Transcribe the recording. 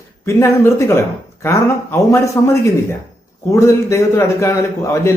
പിന്നെ അങ്ങ് നിർത്തിക്കളയണം. കാരണം അവന്മാര് സമ്മതിക്കുന്നില്ല. കൂടുതൽ ദൈവത്തോട് അടുക്കാൻ അല്ലെങ്കിൽ വലിയ.